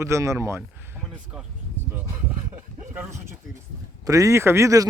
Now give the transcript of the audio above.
Буде нормально. А ми не скажемо. Да. Скажу, що 400. Приїхав, їдеш.